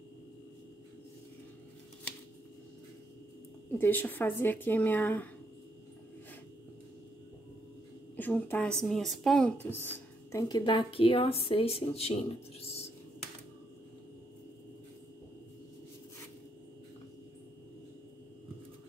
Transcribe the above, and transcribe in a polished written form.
Deixa eu fazer aqui juntar as minhas pontas. Tem que dar aqui, ó, 6 centímetros.